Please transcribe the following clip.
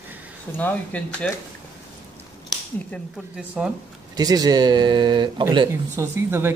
So now you can check. You can put this on. This is a outlet. Vacuum. So see the vacuum.